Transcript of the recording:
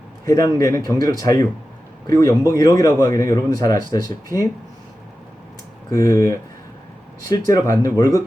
해당되는 경제적 자유, 그리고 연봉 1억이라고 하게 되면 여러분들 잘 아시다시피 그 실제로 받는 월급.